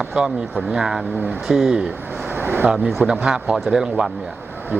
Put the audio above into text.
ก็มีผลงานที่ มีคุณภาพพอจะได้รางวัลเนี่ยอยู่